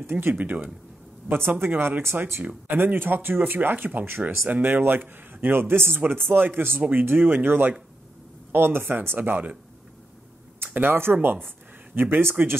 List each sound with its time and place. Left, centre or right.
0.1 s speech: right
4.5 s speech: right
5.5 s speech: right
10.6 s speech: right